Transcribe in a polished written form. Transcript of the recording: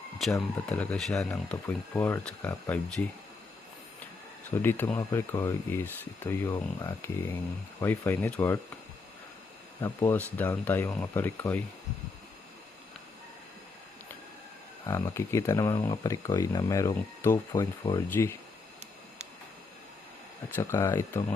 Jam ba talaga siya ng 2.4 at saka 5G. So dito mga parekoy is ito yung aking Wi-Fi network. Tapos down tayo mga parekoy. Makikita naman mga parekoy na merong 2.4G. At saka ito.